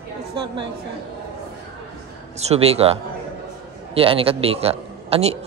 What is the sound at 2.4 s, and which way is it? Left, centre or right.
A man's voice, centre.